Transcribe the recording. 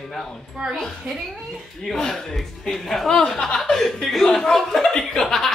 That one. Bro, are you kidding me? You have to explain that one. You broke it.